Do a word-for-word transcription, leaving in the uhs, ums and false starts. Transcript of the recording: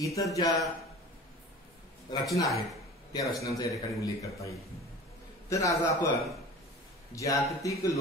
इतर ज्या रचना आहेत त्या रचनांचा या ठिकाणी उल्लेख करता येईल. तर आज आपण जागतिक.